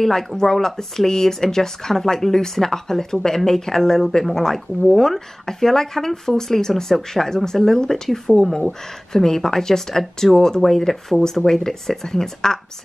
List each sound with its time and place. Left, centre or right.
0.4 s speech: centre
10.9 s speech: centre